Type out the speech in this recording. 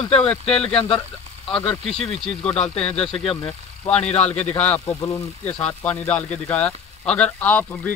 उबलते हुए तेल के अंदर अगर किसी भी चीज़ को डालते हैं, जैसे कि हमने पानी डाल के दिखाया आपको, बलून के साथ पानी डाल के दिखाया, अगर आप भी।